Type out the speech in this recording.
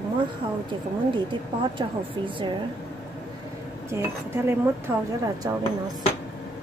Muab hau ces kuv muab ntim tej pob rau hauv freezer, ces kuv thiaj li muab thau coj los tsau li no.